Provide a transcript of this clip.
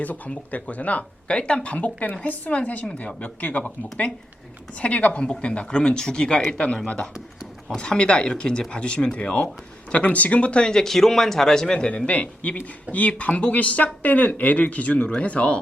계속 반복될 거잖아. 그러니까 일단 반복되는 횟수만 세시면 돼요. 몇 개가 반복돼? 3개가 반복된다. 그러면 주기가 일단 얼마다? 3이다. 이렇게 이제 봐주시면 돼요. 자, 그럼 지금부터는 이제 기록만 잘 하시면 되는데 이 반복이 시작되는 애를 기준으로 해서.